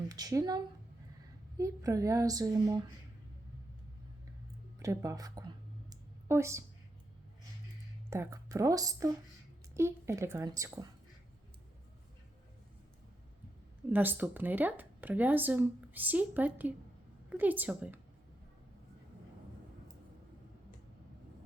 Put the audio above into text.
Чином і пров'язуємо прибавку. Ось так просто і елегантсько. Наступний ряд пров'язуємо всі петлі лицьові.